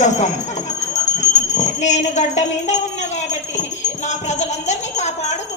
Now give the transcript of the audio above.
చేస్తాం. నేను గడ్డ మీద ఉన్నా కాబట్టి నా ప్రజలందరినీ కాపాడు.